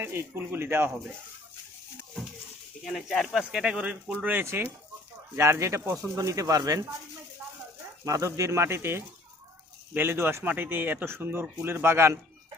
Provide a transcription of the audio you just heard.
এই কুলগুলি দেওয়া হবে। এখানে 4-5 ক্যাটাগরির কুল রয়েছে, যার যেটা পছন্দ নিতে পারবেন। মাধবদীর মাটিতে, বেলে দোআঁশ মাটিতে এত সুন্দর কুলের বাগান।